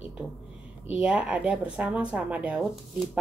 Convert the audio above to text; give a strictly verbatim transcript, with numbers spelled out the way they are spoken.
itu. Ia ada bersama-sama Daud di.